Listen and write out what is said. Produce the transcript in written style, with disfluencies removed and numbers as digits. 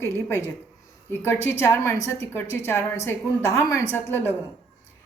केली पाहिजेत. इकडची चार माणसं, तिकडची चार माणसं, एकूण 10 माणसातलं लग्न.